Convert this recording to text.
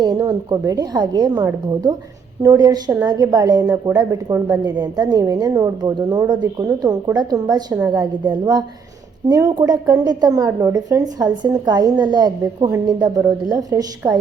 ಏನು ಅಂದ್ಕೋಬೇಡಿ, ಹಾಗೆಯೇ ಮಾಡ್ಬೋದು. ನೋಡಿ, ಎಷ್ಟು ಚೆನ್ನಾಗಿ ಬಾಳೆಯನ್ನು ಕೂಡ ಬಿಟ್ಕೊಂಡು ಬಂದಿದೆ ಅಂತ ನೀವೇನೇ ನೋಡ್ಬೋದು. ನೋಡೋದಕ್ಕೂ ಕೂಡ ತುಂಬ ಚೆನ್ನಾಗಾಗಿದೆ ಅಲ್ವಾ? ನೀವು ಕೂಡ ಖಂಡಿತ ಮಾಡಿ ನೋಡಿ ಫ್ರೆಂಡ್ಸ್. ಹಲಸಿನ ಕಾಯಿನಲ್ಲೇ ಆಗಬೇಕು, ಹಣ್ಣಿಂದ ಬರೋದಿಲ್ಲ. ಫ್ರೆಶ್ ಕಾಯಿ.